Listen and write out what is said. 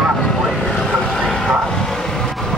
Truck, please. Truck.